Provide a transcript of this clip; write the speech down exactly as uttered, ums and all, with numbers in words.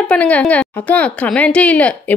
பண்ணுங்க. அக்கா கமெண்டே இல்ல.